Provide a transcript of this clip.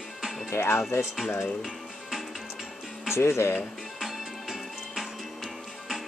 Okay, Alvis 9. 2 there.